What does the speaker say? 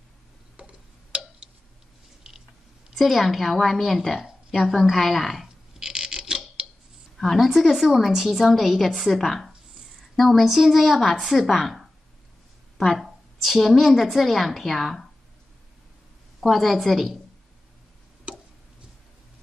这两条外面的要分开来。好，那这个是我们其中的一个翅膀。那我们现在要把翅膀，把前面的这两条挂在这里。